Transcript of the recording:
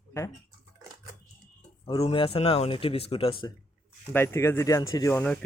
হ্যাঁ, রুমে আছে না অনেকটি বিস্কুট আছে, বাইরে থেকে যেটি আনছি অনেক।